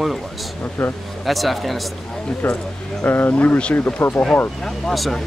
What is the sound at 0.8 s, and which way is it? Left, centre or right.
Speech, centre.